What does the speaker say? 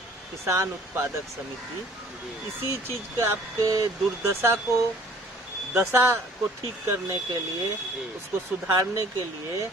किसान उत्पादक समिति, इसी चीज के आपके दुर्दशा को, दशा को ठीक करने के लिए, उसको सुधारने के लिए।